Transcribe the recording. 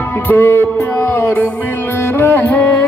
दो प्यार मिल रहे।